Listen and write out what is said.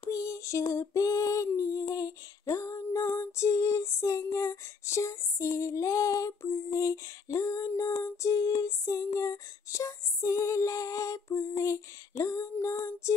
Oui, je bénirai le nom du Seigneur, je célébrerai le nom du Seigneur, je célébrerai le nom du